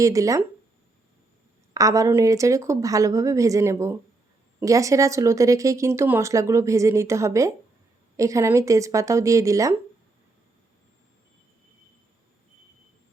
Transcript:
দিয়ে দিলাম। আবারও নেড়েচেড়ে খুব ভালোভাবে ভেজে নেব। গ্যাসের আঁচ লোতে রেখেই কিন্তু মশলাগুলো ভেজে নিতে হবে। এখানে আমি তেজপাতাও দিয়ে দিলাম।